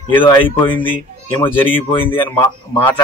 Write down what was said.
ఏదో అయిపోయింది, ఏమో జరిగిపోయింది అని.